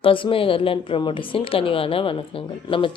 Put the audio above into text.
பசுமை லேண்ட் ப்ரமோட்டர்ஸின் கனிவான வணக்கங்கள். நம்ம.